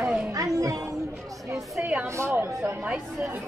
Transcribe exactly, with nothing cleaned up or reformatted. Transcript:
And then you see, I'm old, so my sister.